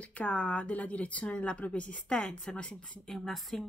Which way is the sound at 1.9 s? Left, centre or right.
Centre.